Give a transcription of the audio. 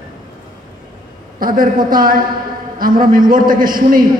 তাদের কথায় আমরা মেম্বার থেকে শুনি।